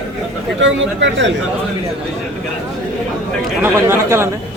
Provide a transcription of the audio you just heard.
ఇటు ముక్కు పెట్టాలి. అన్న, కొంచెం వెనక్కి వెళ్ళండి.